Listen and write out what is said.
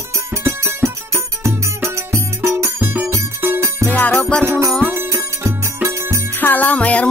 Toi aró ekbar fúno, hála maiyar.